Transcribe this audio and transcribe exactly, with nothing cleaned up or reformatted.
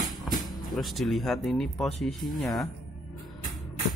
Terus dilihat ini posisinya.